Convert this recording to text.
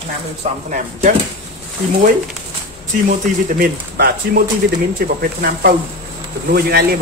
ថ្នាំឬផ្សំថ្នាំអញ្ចឹងទី1 G multivitamin បាទ G multivitamin ជាប្រភេទថ្នាំប៉ូវជំនួយយើងអាចលាង។